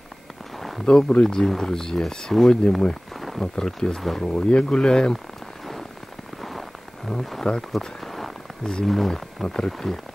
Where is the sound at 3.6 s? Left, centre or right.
Centre.